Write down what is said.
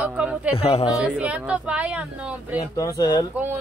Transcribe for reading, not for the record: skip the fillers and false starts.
Como usted está en 200, vaya, no, hombre. Y entonces él.